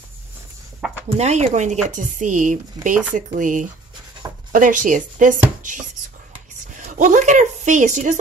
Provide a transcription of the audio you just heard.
Well, now you're going to get to see basically, oh, there she is. This, Jesus Christ. Well, look at her face. She just